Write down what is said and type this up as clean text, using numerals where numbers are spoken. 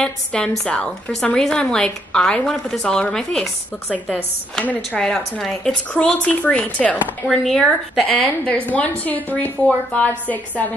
Stem cell. For some reason, I'm like, I want to put this all over my face. Looks like this. I'm gonna try it out tonight. It's cruelty free too. We're near the end. There's 1, 2, 3, 4, 5, 6, 7,